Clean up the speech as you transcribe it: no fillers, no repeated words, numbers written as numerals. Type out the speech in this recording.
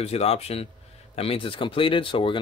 Gives you the option. That means it's completed, so we're going